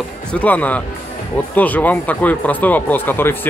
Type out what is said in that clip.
Светлана, вот тоже вам такой простой вопрос, который все